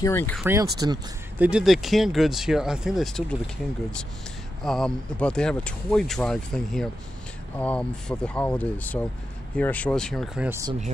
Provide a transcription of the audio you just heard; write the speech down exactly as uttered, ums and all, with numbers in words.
Here in Cranston, they did the canned goods here. I think they still do the canned goods, um, but they have a toy drive thing here um, for the holidays. So here are Shaw's here in Cranston here.